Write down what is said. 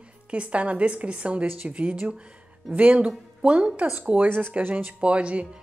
que está na descrição deste vídeo, vendo quantas coisas que a gente pode